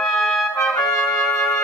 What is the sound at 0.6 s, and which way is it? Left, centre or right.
Trumpet, left.